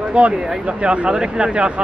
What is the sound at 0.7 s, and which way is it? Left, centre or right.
Speech, right.